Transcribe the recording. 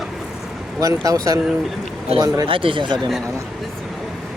1,200. Ah, ito yung sinasabi mo ano.